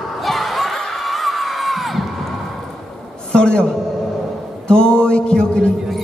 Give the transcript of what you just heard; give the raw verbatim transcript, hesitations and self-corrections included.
それでは遠い記憶に。